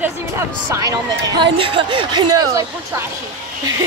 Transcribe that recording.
Doesn't even have a sign on the end. I know. I know. It's like we're trashy.